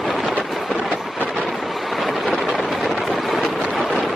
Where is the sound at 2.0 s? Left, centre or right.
Centre.